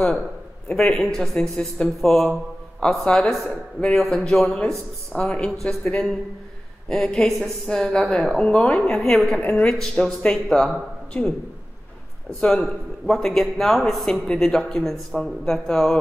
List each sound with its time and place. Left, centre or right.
0.7 s a man's voice: centre
12.4 s a man's voice: centre